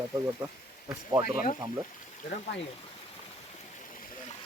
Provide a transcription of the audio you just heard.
जाता जाता त्या स्पॉटवर आम्ही थांबलो. गरम पाणी आहे.